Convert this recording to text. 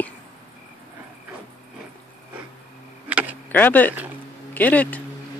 Grab it. Get it.